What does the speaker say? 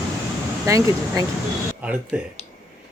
Thank you ji, thank you. அடுத்து.